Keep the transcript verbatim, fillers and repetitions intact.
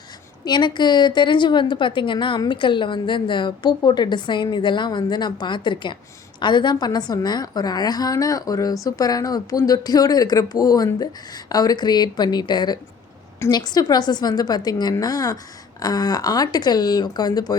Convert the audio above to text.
எனக்கு தெரிஞ்சு வந்து பார்த்திங்கன்னா அம்மிக்கல்லில் வந்து இந்த பூ போட்ட டிசைன் இதெல்லாம் வந்து நான் பார்த்துருக்கேன். அதுதான் பண்ண சொன்னேன். ஒரு அழகான ஒரு சூப்பரான ஒரு பூந்தொட்டியோடு இருக்கிற பூ வந்து அவர் க்ரியேட் பண்ணிட்டார். நெக்ஸ்ட்டு ப்ராசஸ் வந்து பார்த்திங்கன்னா ஆட்டுக்கல்லுக்கு வந்து போய்.